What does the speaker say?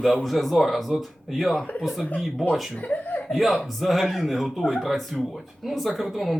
Да, вже зараз, от я по собі бачу, я взагалі не готовий працювати. Ну, за кордоном.